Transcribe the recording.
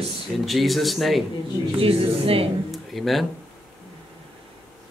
In Jesus' name. In Jesus' name. Amen.